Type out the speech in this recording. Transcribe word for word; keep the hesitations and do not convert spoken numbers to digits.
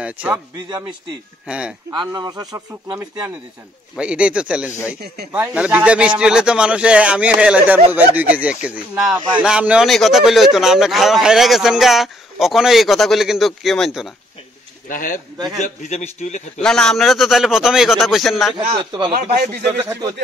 আচ্ছা, সব ভিজা মিষ্টি। হ্যাঁ, আর মশাই সব শুকনা মিষ্টি আনিয়ে দিয়েছেন। ভাই এটাই তো চ্যালেঞ্জ ভাই। নাহলে ভিজা মিষ্টি হলে তো মানুষে আমিও খেয়ে লাইতাম ভাই দুই কেজি এক কেজি। না ভাই, না আপনি অনেক কথা কইলে হইতো না, আপনি খাইরা গেছেন গা, ওখানে এই কথা কইলে কিন্তু কেউ মানতো না। না হ্যাঁ, ভিজা ভিজা মিষ্টি হইলে খাইতে না না, আপনারা তো তাহলে প্রথমে এই কথা কইছেন না। আমার ভাই ভিজা মিষ্টি।